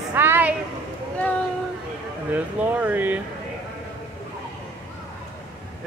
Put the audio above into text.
Hi. Hello. And there's Lori.